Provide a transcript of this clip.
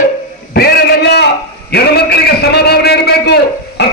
ಬೇರೆದಲ್ಲ, ಹೆಣ್ಮಕ್ಳಿಗೆ ಸಮಭಾವನೆ ಇರಬೇಕು.